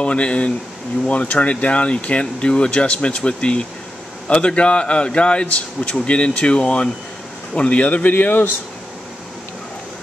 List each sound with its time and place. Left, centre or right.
0.0 s speech: left